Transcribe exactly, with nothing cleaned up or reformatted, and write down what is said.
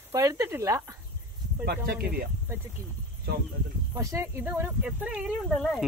പഴുത്തിട്ടില്ല, പച്ചക്കിവിയാ. പച്ചക്കിവി. പക്ഷെ ഇത് ഒരു എത്ര ഏരിയ ഉണ്ടല്ലേ?